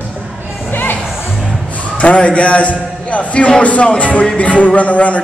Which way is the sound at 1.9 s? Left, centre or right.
Left.